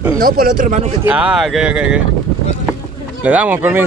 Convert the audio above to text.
No, por el otro hermano que tiene. Ah, ok. Le damos permiso.